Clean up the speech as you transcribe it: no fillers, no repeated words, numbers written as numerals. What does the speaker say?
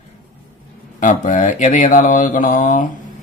அப்போ எதை எதால் வகுக்கணும்?